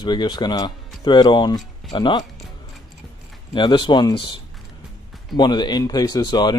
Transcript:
We're just gonna thread on a nut. Now this one's one of the end pieces, so I